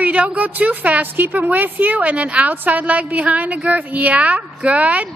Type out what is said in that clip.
You don't go too fast. Keep him with you, and then outside leg behind the girth. Yeah, good.